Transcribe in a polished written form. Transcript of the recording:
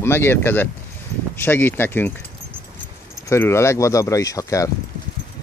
Megérkezett, segít nekünk, fölül a legvadabbra is, ha kell.